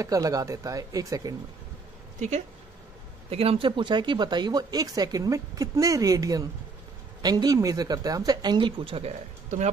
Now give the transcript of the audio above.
चक्कर लगा देता है एक सेकंड में, ठीक है। लेकिन हमसे पूछा है कि बताइए वो एक सेकंड में कितने radian angle measure करता है, हमसे एंगल पूछा गया है। तो मैं यहाँ